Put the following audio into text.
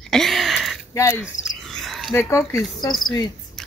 Guys, the Coke is so sweet.